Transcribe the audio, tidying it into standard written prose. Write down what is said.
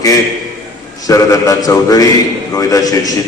के शरदअण्णा Chaudhari, Rohidas शेठ.